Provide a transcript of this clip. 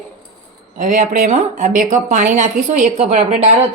હવે આપણે એમાં આ 2 કપ પાણી નાખીશું. 1 કપ આપણે દાળ.